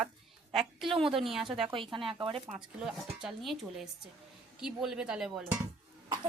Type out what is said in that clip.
1 kilo মতো নিয়ে আসো। দেখো এখানে একেবারে 5 কিলো আতপ চাল নিয়ে চলে এসছে। কি বলবে তাহলে বলো।